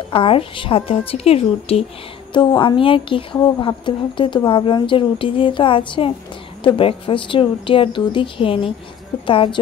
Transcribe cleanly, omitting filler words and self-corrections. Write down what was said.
আর সাথে হচ্ছে কি রুটি। তো আমি আর কী খাবো ভাবতে ভাবতে তো ভাবলাম যে রুটি দিয়ে তো আছে, তো ব্রেকফাস্টে রুটি আর দুধই খেয়ে নিই। তো তার।